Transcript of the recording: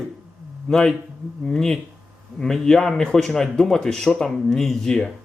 Навіть я не хочу навіть думати, що там в ній є.